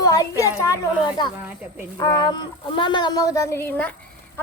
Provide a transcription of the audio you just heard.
വലിയ സാധനമാണ് കേട്ടോ. അമ്മാമ്മ നമുക്ക് തന്നിരിക്കുന്ന.